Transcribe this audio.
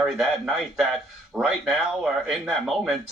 That night that right now, or in that moment,